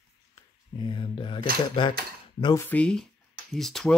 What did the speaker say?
And I got that back, no fee. He's 12.